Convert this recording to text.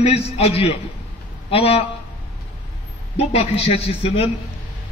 Acıyor. Ama bu bakış açısının